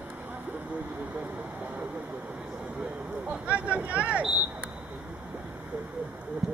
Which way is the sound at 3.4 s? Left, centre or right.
Right.